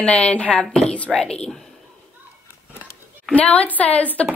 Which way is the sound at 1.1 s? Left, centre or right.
Centre.